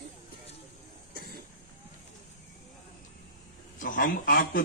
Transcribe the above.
तो हम आपको।